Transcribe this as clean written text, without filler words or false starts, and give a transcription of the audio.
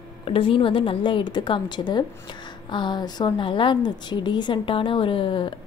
Design வந்து நல்லா எடுத்து காமிச்சது. ஸோ நல்லா இருந்துச்சு. டீசெண்டான ஒரு.